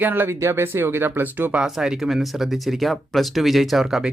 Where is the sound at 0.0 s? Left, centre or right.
Right.